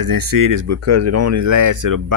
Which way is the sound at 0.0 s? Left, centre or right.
Right.